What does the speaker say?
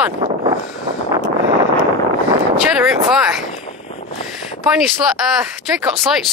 Cheddar in fire. Piney Jaycott Slate.